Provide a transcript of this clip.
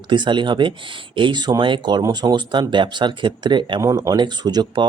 শক্তিশালী হবে। এই সময়ে কর্মসংস্থান, ব্যবসার ক্ষেত্রে এমন অনেক সুযোগ পাওয়া।